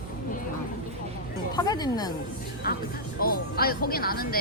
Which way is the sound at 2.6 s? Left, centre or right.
Left.